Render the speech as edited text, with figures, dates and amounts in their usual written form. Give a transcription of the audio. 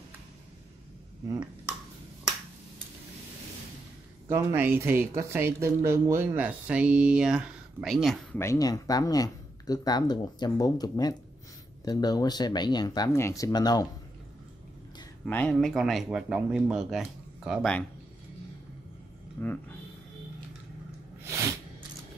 Con này thì có xây tương đương với là xây 7.000, 7.000, 8.000, cước 8 được 140 m, tương đương với xây 7.000, 8.000 Shimano. Máy mấy con này hoạt động im mượt rồi, khỏi bàn.